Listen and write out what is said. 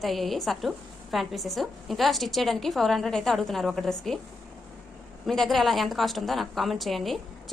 అయ్యాయి shirt pant pieces. ఇంకా stitch చేయడానికి 400 అయితే అడుగుతున్నారు ఒక డ్రెస్కి. మీ దగ్గర ఎలా ఎంత కాస్ట్ ఉందో నాకు కామెంట్ చేయండి.